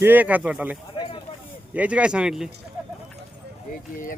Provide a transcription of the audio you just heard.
हे एक हात वाटाले. यायची काय सांगितली? याची.